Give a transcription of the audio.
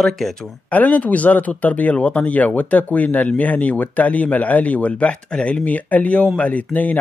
وبركاته. أعلنت وزارة التربية الوطنية والتكوين المهني والتعليم العالي والبحث العلمي اليوم الاثنين.